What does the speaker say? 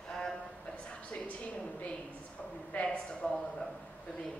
But it's absolutely teeming with bees. It's probably the best of all of them for bees.